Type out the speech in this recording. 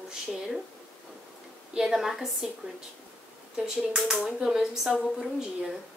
O cheiro. E é da marca Secret. Tem um cheirinho bem bom e pelo menos me salvou por um dia, né?